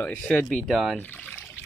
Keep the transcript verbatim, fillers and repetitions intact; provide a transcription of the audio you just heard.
It should be done.